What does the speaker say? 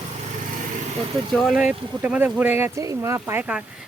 কত জল হয়ে পুকুরটার মধ্যে ভরে গেছে। এই মা পায়ে।